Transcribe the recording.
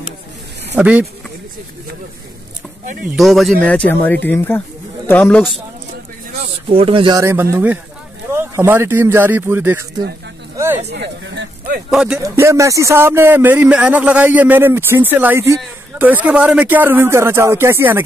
अभी 2 बजे मैच है हमारी टीम का, तो हम लोग स्पोर्ट में जा रहे हैं बंदों के। हमारी टीम जा रही है पूरी, देख सकते हो। और ये मैसी साहब ने मेरी ऐनक लगाई है, मैंने छीन से लाई थी, तो इसके बारे में क्या रिव्यू करना चाहोगे, कैसी ऐनक?